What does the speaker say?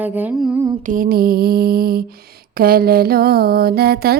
గంటిని కలలోన.